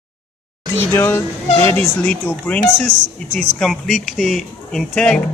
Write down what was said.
Dido, Daddy's Little Princess. It is completely intact.